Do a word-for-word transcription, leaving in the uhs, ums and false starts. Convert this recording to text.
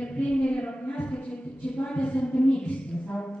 Întreprindere românească, ci, ci toate sunt mixte sau.